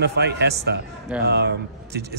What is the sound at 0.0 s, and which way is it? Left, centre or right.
Speech, right.